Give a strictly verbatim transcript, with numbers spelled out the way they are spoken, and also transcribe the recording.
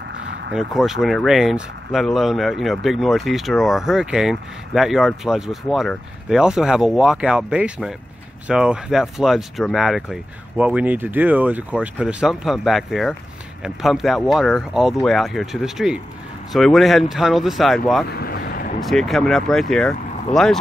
And of course, when it rains, let alone a you know, big northeaster or a hurricane, that yard floods with water. They also have a walkout basement, so that floods dramatically. What we need to do is, of course, put a sump pump back there and pump that water all the way out here to the street. So we went ahead and tunneled the sidewalk. You can see it coming up right there. The line's